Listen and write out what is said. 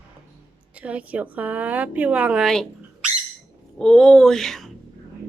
ชาเขียวครับ พี่ว่าไง โอ้ย